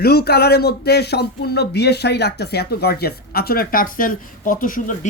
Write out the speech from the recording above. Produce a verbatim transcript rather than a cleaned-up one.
Blue কালারের মধ্যে সম্পূর্ণ বিয়ের শাড়ি লাগতেছে, এত গর্জিয়াস। আঁচলের টার্সেল কত সুন্দর।